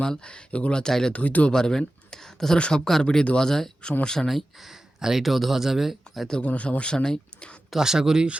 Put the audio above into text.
মাল, এগুলো চাইলে ধুইতেও পারবেন। তাছাড়া সব কার্পেটই ধোয়া যায়, সমস্যা নাই। আর এটাও ধোয়া যাবে, এতেও কোনো সমস্যা নাই। তো আশা করি।